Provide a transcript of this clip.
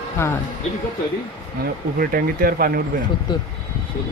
হ্যাঁ। মানে উপরে ট্যাঙ্কিতে আর পানি উঠবে না। 70।